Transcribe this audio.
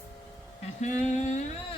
อื้อหือ